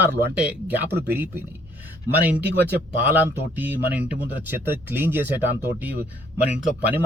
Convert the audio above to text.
అంటే గ్యాపులు పెరిగిపోయినాయి. మన ఇంటికి వచ్చే పాలంతోటి, మన ఇంటి ముందర చెత్త క్లీన్ చేసేటాంతోటి, మన ఇంట్లో పని.